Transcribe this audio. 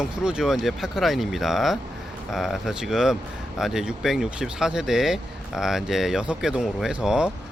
푸르지오 이제 파크라인입니다. 그래서 지금 이제 664세대 이제 6개 동으로 해서